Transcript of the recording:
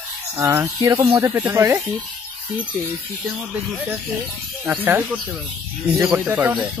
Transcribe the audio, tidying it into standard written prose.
কিরকম মজা পেতে পারে? শীতের মধ্যে ঘুরতে আসলে আচ্ছা, এনজয় করতে পারবে। এনজয় করতে পারবে।